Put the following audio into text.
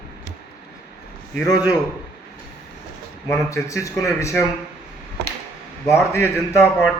ఈరోజు మనం చర్చించుకునే విషయం భారతీయ జనతా పార్టీ.